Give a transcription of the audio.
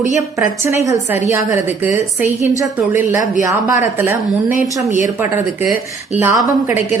பிரச்சனைகள் சரியாகிறதுக்கு, செய்கின்ற தொழில்ல வியாபாரத்துல முன்னேற்றம் ஏற்படுறதுக்கு, லாபம் கிடைக்கிறதுக்கு.